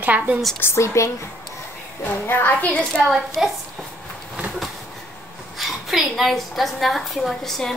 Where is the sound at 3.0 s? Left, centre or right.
Centre.